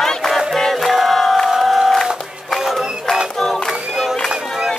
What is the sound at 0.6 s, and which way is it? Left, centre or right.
Music, centre.